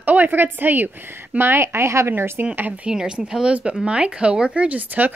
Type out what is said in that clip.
Oh, I forgot to tell you, I have a few nursing pillows, but my coworker just took